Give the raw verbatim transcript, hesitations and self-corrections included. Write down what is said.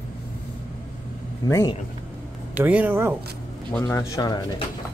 Man, three in a row. One last shot at it.